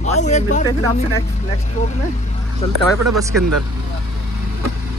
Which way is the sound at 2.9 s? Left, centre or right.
Centre.